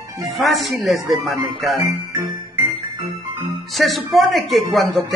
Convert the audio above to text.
y fáciles de manejar. Se supone que cuando te